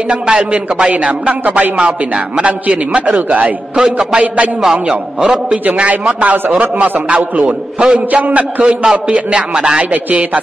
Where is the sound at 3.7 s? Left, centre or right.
Centre.